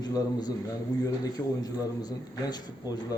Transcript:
Oyuncularımızın, yani bu yöredeki oyuncularımızın, genç futbolcular.